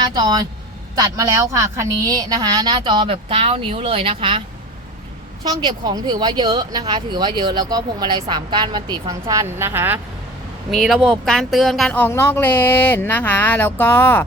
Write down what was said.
น้าจอจัดมาแล้วค่ะคันนี้นะคะ หน้าจอแบบ 9 นิ้วเลยนะคะ ช่องเก็บของถือว่าเยอะนะคะ ถือว่าเยอะแล้วก็พวงมาลัย3ก้านmultifunction นะคะ มีระบบการเตือนการออกนอกเลนนะคะ แล้วก็